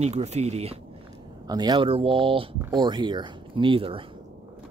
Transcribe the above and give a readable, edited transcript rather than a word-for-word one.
Graffiti on the outer wall or here. Neither.